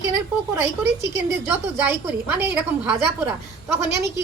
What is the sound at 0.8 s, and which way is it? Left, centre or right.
A woman's voice, centre.